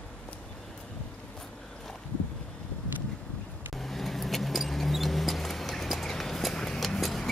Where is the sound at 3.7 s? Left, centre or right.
Centre.